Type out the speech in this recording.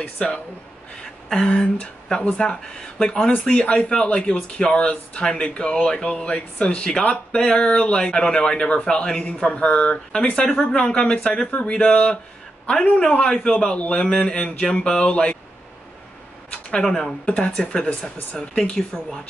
So, and that was that. Like, honestly, I felt like it was Kiara's time to go. Like since she got there, like, I don't know, I never felt anything from her. I'm excited for Priyanka. I'm excited for Rita. I don't know how I feel about Lemon and Jimbo. Like, I don't know. But that's it for this episode. Thank you for watching.